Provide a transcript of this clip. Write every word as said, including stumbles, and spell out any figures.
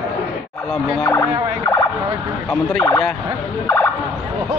Rombongan Pak Menteri ya.